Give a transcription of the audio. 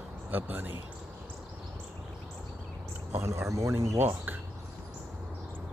A bunny on our morning walk.